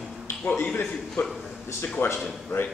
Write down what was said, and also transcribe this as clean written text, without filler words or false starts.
Well, even if you put, this is a question, right?